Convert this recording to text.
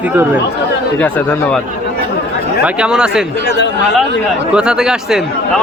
করবেন। ঠিক আছে, ধন্যবাদ। ভাই কেমন আছেন? কোথা থেকে আসছেন?